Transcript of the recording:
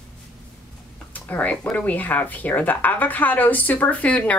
All right, what do we have here? The Avocado Superfood